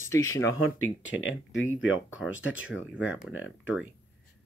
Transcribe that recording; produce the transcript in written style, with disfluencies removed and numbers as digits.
Station of Huntington, M3 rail cars. That's really rare with an M3.